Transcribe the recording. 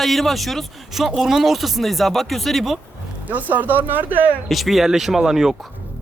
Yeni başlıyoruz. Şu an ormanın ortasındayız abi. Bak göster bu. Ya Serdar nerede? Hiçbir yerleşim alanı yok.